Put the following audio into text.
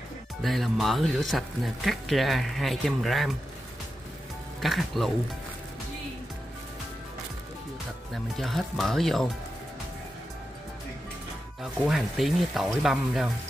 Đây là mỡ rửa sạch nè, cắt ra 200 gram, cắt hạt lựu. Thịt nè, mình cho hết mỡ vô. Cho củ hành tím với tỏi băm ra.